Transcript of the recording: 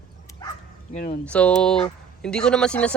Ganun. So, hindi ko naman sinasabi.